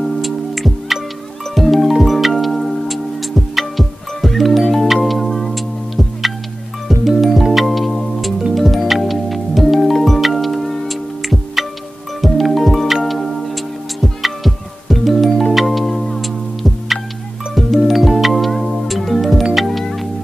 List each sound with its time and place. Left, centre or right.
0.0 s music: centre